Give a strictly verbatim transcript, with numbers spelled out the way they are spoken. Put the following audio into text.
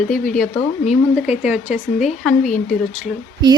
Healthy వీడియోతో మీ ముందుకైతే వచ్చేసింది హన్వి ఇంటి రుచులు. ఈ.